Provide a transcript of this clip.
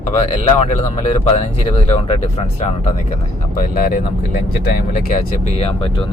അപ്പോൾ എല്ലാ വണ്ടികളും തമ്മിൽ ഒരു 15-20 കിലോമീറ്റർ ഡിഫറൻസിലാണ് കേട്ടോ നിൽക്കുന്നത്. അപ്പോൾ എല്ലാവരെയും നമുക്ക് ലഞ്ച് ടൈമിൽ ക്യാച്ചപ്പ് ചെയ്യാൻ പറ്റുമെന്ന്.